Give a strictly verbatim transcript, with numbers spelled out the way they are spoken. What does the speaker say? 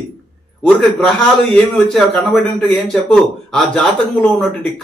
ఊరికే గ్రహాలు ఏమి వచ్చాయో కనబడినట్టు ఏం చెప్పు, ఆ జాతకంలో ఉన్నటువంటి.